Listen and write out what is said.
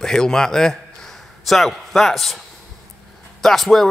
The heel mark there. So that's where